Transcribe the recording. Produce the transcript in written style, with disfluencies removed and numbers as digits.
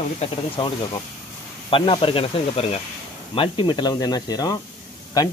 வந்து டக்கு டக்குன்னு சவுண்டு கேட்கும். பண்ணா பிறகு என்ன இங்கே பாருங்கள், மல்டிமீட்டரில் வந்து என்ன செய்கிறோம்,